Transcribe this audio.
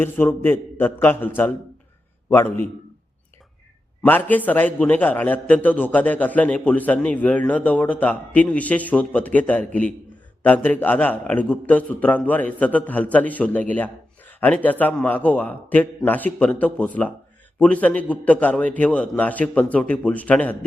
स्वरूप देत तत्काळ हालचाल वाढवली. मार्केश सराईत गुन्हेगार आणि अत्यंत धोकादायक असल्याने पोलिसांनी वेळ न दवडता तीन विशेष शोध पथके तयार केली. तांत्रिक आधार आणि गुप्त सूत्रांद्वारे सतत हालचाली शोधल्या गेल्या आणि त्याचा मागोवा थेट नाशिकपर्यंत पोहोचला. पोलिसांनी गुप्त कारवाई ठेवत नाशिक पंचवटी पोलीस ठाणे हद्दीत.